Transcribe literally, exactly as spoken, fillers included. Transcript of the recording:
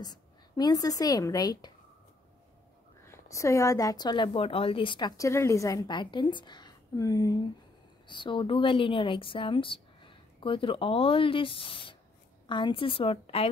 Means the same, right? So yeah, that's all about all these structural design patterns. Um, so do well in your exams. Go through all these answers what I